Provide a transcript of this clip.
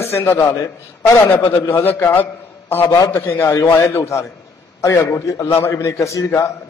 ဆင်းသက်တာလဲ အဲ့ဒါနဲ့ပတ်သက်ပြီးတော့ ဟာဇတ်ကာအာဘာတခင်က ရီဝါယတ်လုပ်ထားတယ်။ အဲ့ဒီကို ဒီအလာမအစ်ဘန်ကစီက